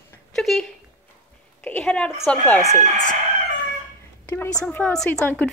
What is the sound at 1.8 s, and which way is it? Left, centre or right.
Speech, centre.